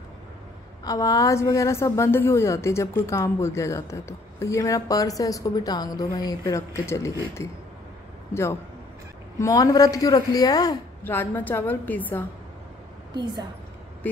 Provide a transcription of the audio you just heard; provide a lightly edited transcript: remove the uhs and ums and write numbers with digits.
आवाज़ वगैरह सब बंद क्यों हो जाती है जब कोई काम बोल दिया जाता है तो? ये मेरा पर्स है, इसको भी टांग दो, मैं यहीं पे रख के चली गई थी। जाओ। मौन व्रत क्यों रख लिया है? राजमा चावल, पिज़्ज़ा। पिज़्ज़ा।